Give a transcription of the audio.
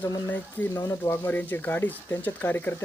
म्हणणं आहे की नवनाथ वाघमारे यांची गाडीच त्यांच्याच कार्यकर्त्यांनी.